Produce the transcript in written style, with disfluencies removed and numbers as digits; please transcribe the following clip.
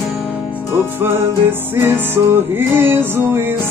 Sou fã desse sorriso.